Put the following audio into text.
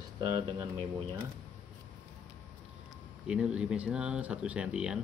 Serta dengan memonya. Ini untuk dimensinya 1 sentian.